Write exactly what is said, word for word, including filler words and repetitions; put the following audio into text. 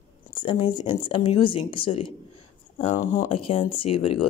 It's amazing. It's amusing. Sorry. Uh-huh, I can't see very good.